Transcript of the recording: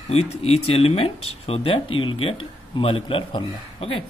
with each element so that you will get molecular formula. Okay.